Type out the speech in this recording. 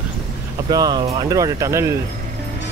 அப்புறம் under water tunnel.